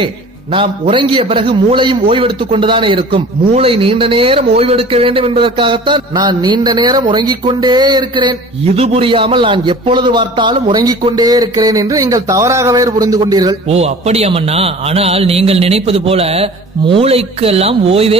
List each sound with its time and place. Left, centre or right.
0.6 s a man's voice: right